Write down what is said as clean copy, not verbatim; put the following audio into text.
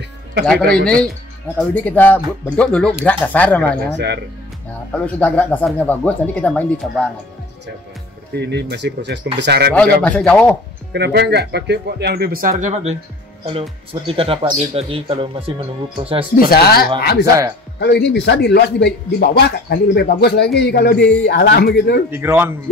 Ya, kalau ini kita bentuk dulu gerak dasar namanya. Dasar. Ya, kalau sudah gerak dasarnya bagus, nanti kita main di cabang aja. Cabang. Berarti ini masih proses pembesaran. Oh, ya, masih jauh. Kenapa nggak pakai pot yang lebih besar aja, Pak De? Kalau seperti kata Pak De tadi, kalau masih menunggu proses bisa, bisa ya. Kalau ini bisa di los di bawah, nanti lebih bagus lagi kalau di alam gitu. Di ground.